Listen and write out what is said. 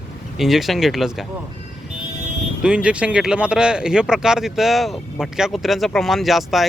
Injection घेतलंच काय? हो. तू इंजेक्शन घेतलं, मात्र हे प्रकार तिथं भटक्या कुत्र्यांचं प्रमाण जास्त आहे.